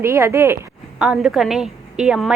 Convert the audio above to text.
అదే. అందుకనే ఈ అమ్మాయి.